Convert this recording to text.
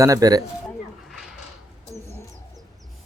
ಬೇರೆ.